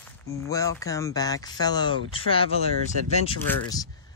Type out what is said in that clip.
Welcome back, fellow travelers, adventurers.